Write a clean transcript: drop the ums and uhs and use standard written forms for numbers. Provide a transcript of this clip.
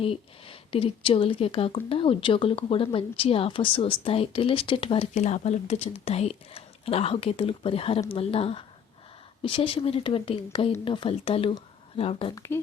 నిరుద్యోగులకే కాకుండా ఉద్యోగులకు కూడా మంచి ఆఫర్స్ వస్తాయి. రియల్ ఎస్టేట్ వారికి లాభాలు వృద్ధి చెందుతాయి. రాహుకేతులకు పరిహారం వల్ల విశేషమైనటువంటి ఇంకా ఎన్నో ఫలితాలు రావడానికి.